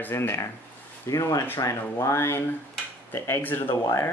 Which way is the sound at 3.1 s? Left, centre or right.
Left.